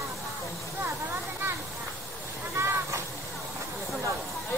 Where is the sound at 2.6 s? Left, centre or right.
Right.